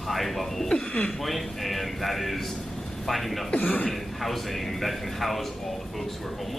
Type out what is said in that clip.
High level standpoint, and that is finding enough permanent housing that can house all the folks who are homeless.